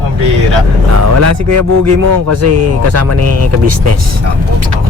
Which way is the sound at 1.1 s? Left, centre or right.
Right.